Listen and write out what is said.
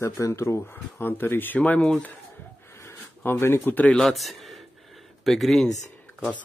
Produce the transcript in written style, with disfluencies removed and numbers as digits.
Pentru a întări și mai mult, am venit cu trei lați pe grinzi ca să